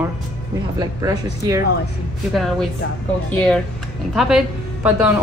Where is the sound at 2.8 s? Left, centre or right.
Left.